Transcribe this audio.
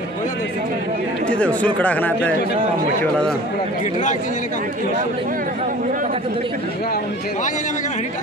ᱪᱮᱫ ᱩᱥᱩᱞ ᱠᱟᱲᱟ ᱠᱟᱱᱟ ᱯᱮ ᱢᱩᱪᱤ ᱣᱟᱞᱟ ᱫᱚ?